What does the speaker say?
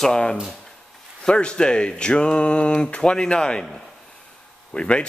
On Thursday, June 29, we've made